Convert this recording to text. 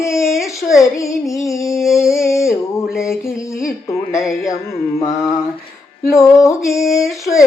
லோகேஸ்வரி நீயே உலகில் துணையம்மா. லோகேஸ்வரி.